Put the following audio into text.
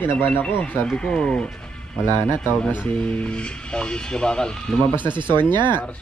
Kinabahan ako. Sabi ko, wala na, tawag na si Tawag si Kabakal. Lumabas na si Sonia.